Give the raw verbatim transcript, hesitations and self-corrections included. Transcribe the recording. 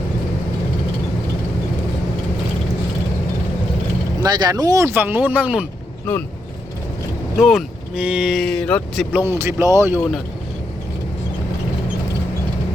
น่าจะนู่นฝั่งนู้นมั่งนู่นนู่น นู่นมีรถสิบลงสิบล้ออยู่น่ะ